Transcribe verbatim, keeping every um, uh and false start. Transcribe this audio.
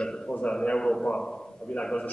Tud hozzáadni Európa a világ.